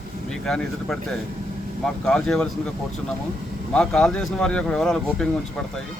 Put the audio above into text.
మీకు కానీ ఎదుట పడితే మాకు కాల్ చేయవలసిందిగా కోరుచున్నాము. మాకు కాల్ చేసిన వారి యొక్క వివరాలు గోప్యంగా ఉంచబడతాయి.